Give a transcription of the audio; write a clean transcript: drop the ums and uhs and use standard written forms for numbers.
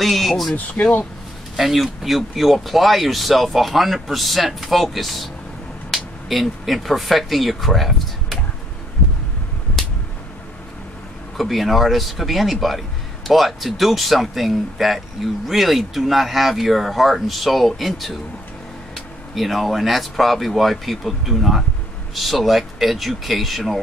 Leagues. Hone his skill. And you apply yourself 100% focus in perfecting your craft. Yeah. Could be an artist, could be anybody. But to do something that you really do not have your heart and soul into, you know, and that's probably why people do not select educational.